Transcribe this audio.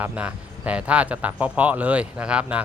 นะแต่ถ้าจะตัดเพาะๆเลยนะครับนะ